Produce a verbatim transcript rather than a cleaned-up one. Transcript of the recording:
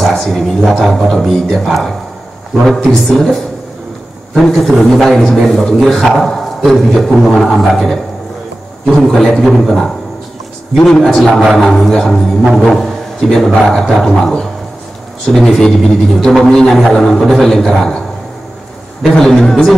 Siri bi laataa bato bi départ rek, loolu rek triste la def. vingt-quatre heures ñu bàyyi la ci benn bato ngir xaar heure bi jot pour nga mën a embarquer dem. Joxuñ ko lekk, joxuñ ko naan. Juróomi ati Lambaréné yi nga xam ne nii moom donc ci benn baraak ak taatu mango, su demee fee di bindi di ñëw, te boobu ñu ngi ñaan Yàlla naan ko defal leen teraanga, defal leen nit ñi ba.